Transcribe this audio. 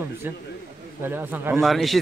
Böyle Hasan kardeşim. Onların işi.